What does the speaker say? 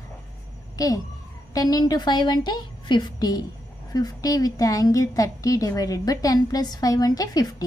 Okay, 10 into 5 అంటే 50, 50 with angle 30 divided by 10 plus 5 అంటే 50.